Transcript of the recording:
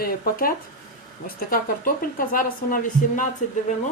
Пакет. Ось така картопелька. Зараз вона 18,90.